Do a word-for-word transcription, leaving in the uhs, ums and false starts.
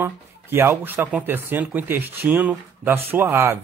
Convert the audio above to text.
Que algo está acontecendo com o intestino da sua ave.